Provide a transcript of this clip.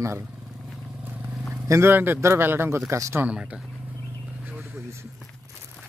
ఎందుకంటే ఇద్దరు వెళ్ళడం కొద్దిగా కష్టం అనమాట.